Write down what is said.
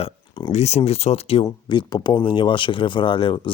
8% від поповнення ваших рефералів.